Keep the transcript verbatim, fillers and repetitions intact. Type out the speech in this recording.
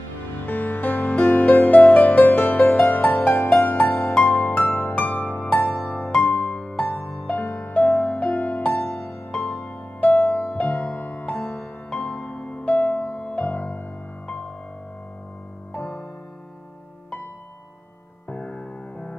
(no speech)